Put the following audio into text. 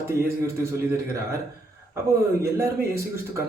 இயேசு கிறிஸ்து சொல்லி தருகிறார். அப்போ எல்லாருமே இயேசு கிறிஸ்து கண்.